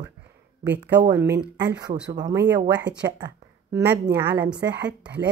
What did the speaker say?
بيتكون من 1701 شقة، مبني على مساحة.